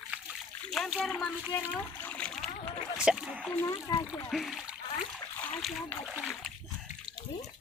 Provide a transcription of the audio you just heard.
ఏం పేరు మీ పేరు?